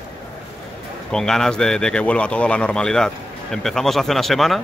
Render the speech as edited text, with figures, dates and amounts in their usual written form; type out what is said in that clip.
Con ganas de que vuelva todo a la normalidad. Empezamos hace una semana.